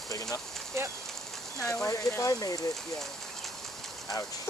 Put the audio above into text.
Big enough? Yep. No, if I made it, yeah. Ouch.